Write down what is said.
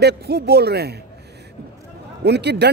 खूब बोल रहे हैं, उनकी।